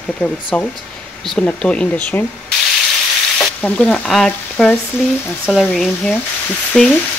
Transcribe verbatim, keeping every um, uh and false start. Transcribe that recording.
Pepper with salt. I'm just gonna throw in the shrimp. So I'm gonna add parsley and celery in here. You see?